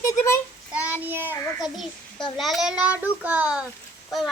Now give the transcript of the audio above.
ભાઈ. તાની હવે કદી તબલા લે લાડુ કોઈ.